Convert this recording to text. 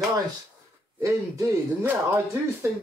Nice indeed. And yeah, I do think